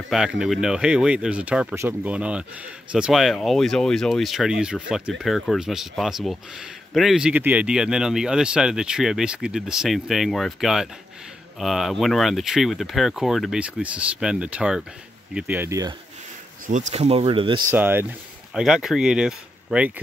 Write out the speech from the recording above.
Back and they would know, hey, wait, there's a tarp or something going on. So that's why I always, always, always try to use reflective paracord as much as possible. But anyways, you get the idea. And then on the other side of the tree, I basically did the same thing where I've got, I went around the tree with the paracord to basically suspend the tarp. You get the idea. So let's come over to this side. I got creative, right?